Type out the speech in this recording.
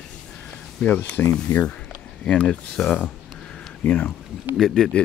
We have a seam here, and it's, you know, it